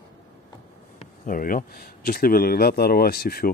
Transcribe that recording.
There we go. Just leave it like that. Otherwise, if you